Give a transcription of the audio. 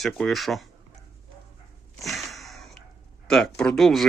Кое-що. Так, продовжуємо.